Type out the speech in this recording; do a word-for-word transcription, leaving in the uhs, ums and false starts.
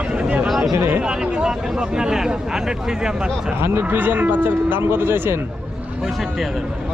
এখানে hundred Friesian বাচ্চা। Hundred Friesian বাচ্চার দাম কত চাইছেন? পঁয়ষট্টি হাজার।